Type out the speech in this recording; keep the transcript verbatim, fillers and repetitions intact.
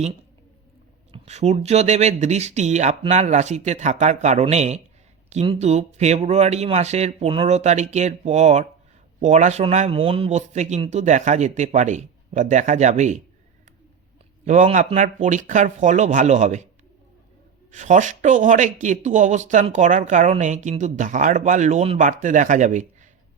সূর্যদেবের দৃষ্টি আপনার রাশিতে থাকার কারণে কিন্তু ফেব্রুয়ারি মাসের পনেরো তারিখের পর পড়াশোনায় মন বসতে কিন্তু দেখা যেতে পারে বা দেখা যাবে এবং আপনার পরীক্ষার ফলও ভালো হবে। ষষ্ঠ ঘরে কেতু অবস্থান করার কারণে কিন্তু ধার বা লোন বাড়তে দেখা যাবে।